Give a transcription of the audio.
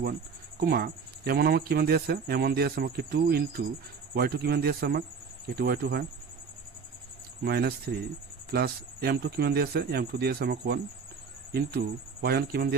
1 comma M1 আমাক কিমান দি আছে? M1 দি আছে আমাক কি 2 into Y2 কিমান দি আছে আমাক? এইটো Y2 হয়, minus 3 plus M2 কিমান দি আছে? M2 দি আছে আমাক 1 into Y1 কিমান দি।